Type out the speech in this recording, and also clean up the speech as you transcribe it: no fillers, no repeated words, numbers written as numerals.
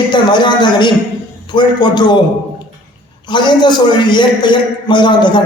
மதுராந்தகனின் புகழ் போற்றுவோம். ராஜேந்திர சோழனின் இயற்பெயர் மதுராந்தகன்.